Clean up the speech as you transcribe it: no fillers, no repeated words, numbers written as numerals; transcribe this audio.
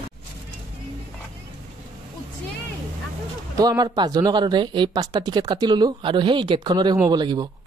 তো আমাৰ পাঁচজনৰ কাৰণে এই পাঁচটা টিকেট কাটি ল'লোঁ আৰু সেই গেটখনৰে সোমাব লাগিব।